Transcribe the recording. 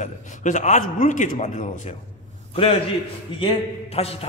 그래서 아주 묽게 좀 만들어 놓으세요. 그래야지 이게 다시.